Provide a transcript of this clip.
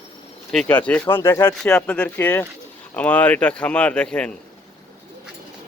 ঠিক আছে, এখন দেখাচ্ছি আপনাদেরকে আমার এটা খামার। দেখেন।